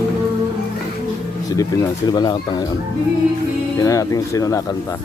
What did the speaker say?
Silipin na. Sino ba nakanta ngayon? Tingnan natin kung sino nakanta.